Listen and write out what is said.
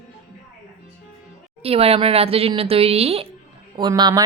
এবার আমরা রাতের জন্য তৈরি। ওর মামা।